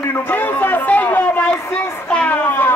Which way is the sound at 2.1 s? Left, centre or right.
Centre.